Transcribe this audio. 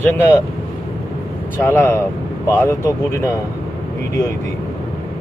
నిజంగా చాలా బాధతో కూడిన వీడియో ఇది.